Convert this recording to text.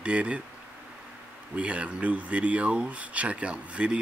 Did it. We have new videos. Check out